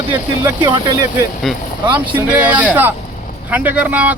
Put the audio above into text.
येथील lucky hotel येथे राम शिंदे यांचा खांडेकर नावाचा.